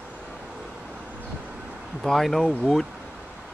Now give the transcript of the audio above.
Vinyl wood.